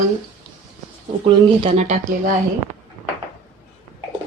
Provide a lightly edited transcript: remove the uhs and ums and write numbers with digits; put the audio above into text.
उकळून घेताना टाकलेलं आहे.